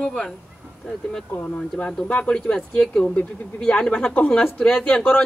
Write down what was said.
Bono. Taeti mekono inche banto mbakori chibesa chia ekeombe pi pi pi yaani bana kong'a stress enkoro.